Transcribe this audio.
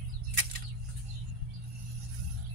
(no speech)